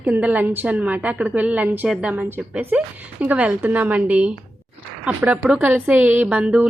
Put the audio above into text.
కింద లంచ్ అనమాట. అక్కడికి వెళ్ళి లంచ్ చేద్దామని చెప్పేసి ఇంకా వెళ్తున్నామండి. అప్పుడప్పుడు కలిసే ఈ బంధువులు.